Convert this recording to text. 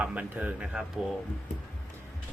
ความบันเทิงนะครับผม